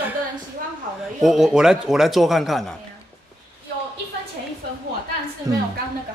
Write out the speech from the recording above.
有的人喜欢好的，我来做看看啊。有一分钱一分货，但是没有刚那个。